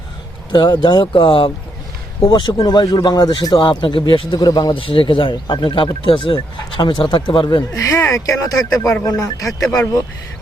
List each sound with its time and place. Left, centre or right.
0.5 s speech: left
2.2 s speech: left
3.6 s speech: left
4.4 s speech: left
7.7 s speech: left